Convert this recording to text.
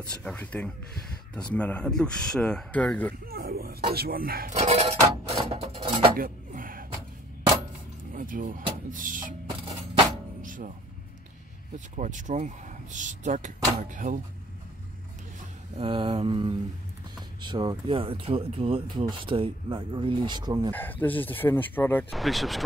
That's everything. Doesn't matter. It looks very good. I will have this one. And I get it will. It's quite strong. It's stuck like hell. So yeah, it will stay like really strong. And this is the finished product. Please subscribe.